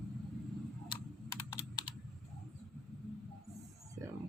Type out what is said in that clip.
Some